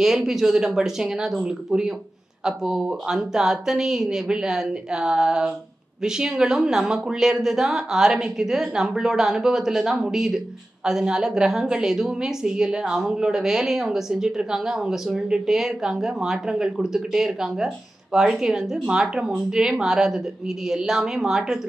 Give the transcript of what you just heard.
ALP ஜோதிடம் படிச்சீங்கன்னா அது உங்களுக்கு புரியும். அப்போது அந்த அத்தனை விஷயங்களும் நமக்குள்ளேருந்து தான் ஆரம்பிக்குது, நம்மளோட அனுபவத்தில் தான் முடியுது. அதனால கிரகங்கள் எதுவுமே செய்யலை, அவங்களோட வேலையை அவங்க செஞ்சுட்டு இருக்காங்க, அவங்க சுழண்டுட்டே இருக்காங்க, மாற்றங்கள் கொடுத்துக்கிட்டே இருக்காங்க. வாழ்க்கை வந்து மாற்றம் ஒன்றே மாறாதது, மீதி எல்லாமே மாற்றத்திற்கு.